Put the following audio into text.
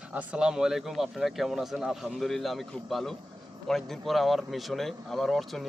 আসসালামু আলাইকুম, আপনারা কেমন আছেন? আলহামদুলিল্লাহ আমি খুব ভালো। অনেকদিন পর আমার মিশনে আমার অর্চন।